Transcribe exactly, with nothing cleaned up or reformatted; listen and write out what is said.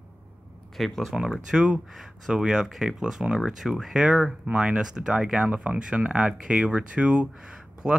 K plus one over two. So we have k plus one over two here minus the digamma function at k over two plus